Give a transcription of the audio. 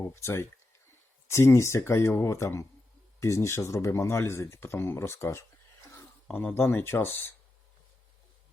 Цей цінність, яка його там, пізніше зробимо аналізи і потім розкажу. А на даний час.